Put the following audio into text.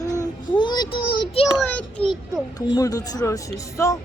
동물도 뛰어올 수 있어. 동물도 치료할 수 있어?